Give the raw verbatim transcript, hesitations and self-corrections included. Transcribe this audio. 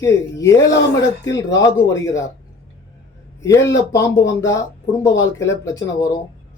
ஏழாம் இடத்தில் ராகு வருகிறார். ஏழில் பாம்பு வந்தால் குடும்ப வாழ்க்கையில் பிரச்சனை வரும்.